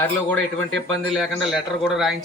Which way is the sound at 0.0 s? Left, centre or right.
Centre.